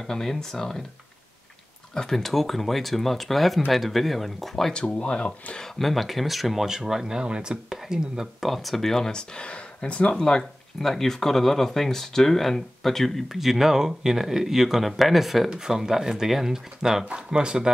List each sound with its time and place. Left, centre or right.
0.0 s speech: centre
2.0 s speech: centre
4.8 s speech: left
5.1 s speech: left
5.8 s speech: centre
8.4 s speech: centre; by 10.1 s left
10.1 s speech: centre
13.4 s speech: centre
17.1 s speech: right